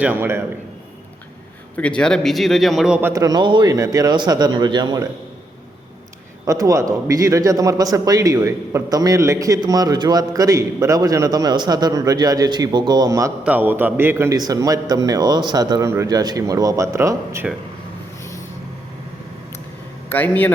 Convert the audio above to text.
મળે આવી? તો કે જ્યારે બીજી રજા મળવાપાત્ર ન હોય ને ત્યારે અસાધારણ રજા મળે, અથવા તો બીજી રજા તમારી પાસે પડી હોય પણ તમે લેખિતમાં રજૂઆત કરી, બરાબર છે, અને તમે અસાધારણ રજા જે છે એ ભોગવવા માગતા હો, તો આ બે કન્ડિશનમાં જ તમને અસાધારણ રજા છે એ મળવાપાત્ર છે. કાયમી અને